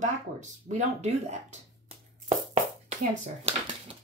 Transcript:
Backwards. We don't do that. Cancer.